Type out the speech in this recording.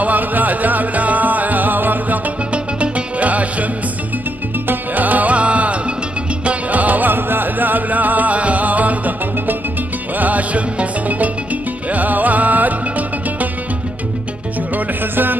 وردة دابلة يا وردة، يا شمس يا واد، يا وردة دابلة يا وردة، ويا شمس يا واد. شعو الحزن.